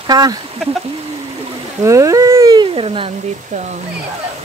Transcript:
Acá. Uy, Fernandito.